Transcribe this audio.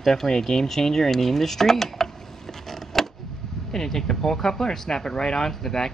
Definitely a game changer in the industry. Then you take the pole coupler and snap it right onto the back